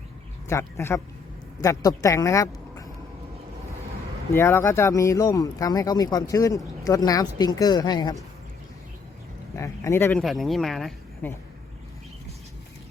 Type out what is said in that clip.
จัดนะครับ จัดตกแต่งนะครับ เดี๋ยวเราก็จะมีร่มทำให้เขามีความชื้นรดน้ำสปริงเกอร์ให้ครับ นะอันนี้ได้เป็นแผ่นอย่างนี้มานะนี่